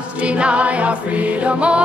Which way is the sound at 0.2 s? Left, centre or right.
Right.